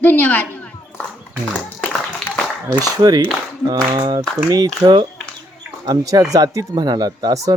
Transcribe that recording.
धन्यवाद. ऐश्वरी, तुम्ही इथं आमच्या जातीत म्हणालात असं.